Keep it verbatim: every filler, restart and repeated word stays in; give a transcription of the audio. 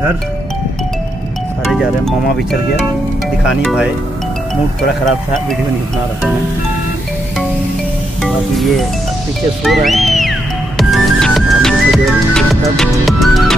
घर सारे जा रहे हैं, मामा बिछड़ गया, दिखा नहीं पाए, मूड थोड़ा ख़राब था, वीडियो नहीं बना रहा था मैं। बाकी ये पीछे सो रहा है।